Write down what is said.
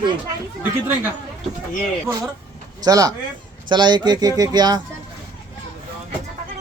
दिखत नाही का बरोबर? चला चला, एक एक एक एक या.